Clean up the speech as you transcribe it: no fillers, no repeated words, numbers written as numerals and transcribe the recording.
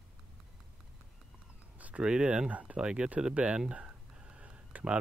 Straight in until I get to the bend. Come out.